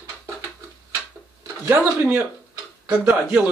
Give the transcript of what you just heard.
Я, например, когда делаю